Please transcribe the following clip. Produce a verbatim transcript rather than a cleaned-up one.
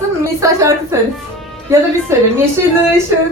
Nisa şarkı söylesin. Ya da biz söyleyelim. Yeşil ışık.